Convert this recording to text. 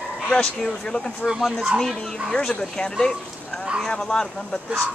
Rescue, if you're looking for one that's needy, here's a good candidate. We have a lot of them, but this